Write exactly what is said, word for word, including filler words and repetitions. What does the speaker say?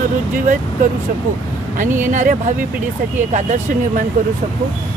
पुनरुज्जीवित करू शकू आणि येणाऱ्या भावी पिढीसाठी एक आदर्श निर्माण करू शकू.